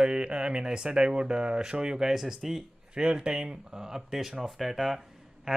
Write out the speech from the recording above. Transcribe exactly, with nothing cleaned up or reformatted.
I, I mean I said I would uh, show you guys is the real-time uh, updation of data.